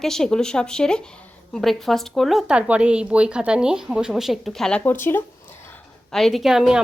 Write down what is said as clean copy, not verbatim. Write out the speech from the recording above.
সেগুলো সব সেরে ব্রেকফাস্ট করলো, তারপরে এই বই খাতা নিয়ে বসে বসে একটু খেলা করছিল। আর এদিকে আমি